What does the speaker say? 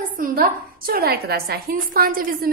Sonrasında şöyle arkadaşlar, Hindistan cevizimi